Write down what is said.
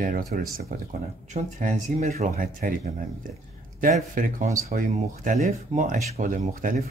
Generator استفاده کنم، چون تنظیم راحت تری به من می‌ده. در فرکانس های مختلف ما اشکال مختلف.